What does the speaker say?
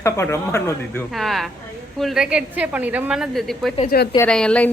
પણ રમવા ન દીધું. હા, ફૂલ રેકેટ છે પણ એ રમવા નથી દેતી. પોતે જો અત્યારે અહીંયા લઈને.